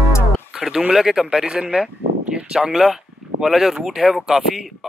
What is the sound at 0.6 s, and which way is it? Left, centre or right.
Speech, centre.